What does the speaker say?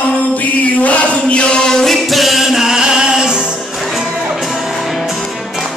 Be watching your weeping eyes.